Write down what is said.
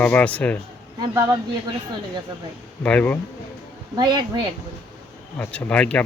বাবা আছে? হ্যাঁ, বাবা বিয়ে করে চলে গেছে ভাই। ভাই বোন? ভাই এক ভাই এক বোন। আচ্ছা, ভাই কি?